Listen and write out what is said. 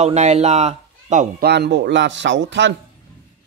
Này là tổng toàn bộ là 6 thân.